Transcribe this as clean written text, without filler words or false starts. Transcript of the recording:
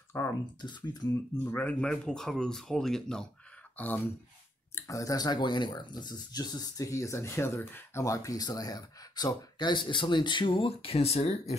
The sweet Magpul cover is holding it. No. That's not going anywhere. This is just as sticky as any other M-LOK piece that I have. So, guys, it's something to consider.